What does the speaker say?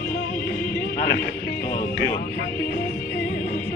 Nalewka to geo.